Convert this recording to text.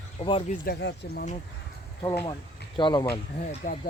Overbridge দেখা যাচ্ছে, মানুষ চলমান। চলমান। হ্যাঁ, যার।